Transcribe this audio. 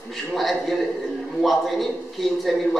مجموعة ديال المواطنين كينتمي.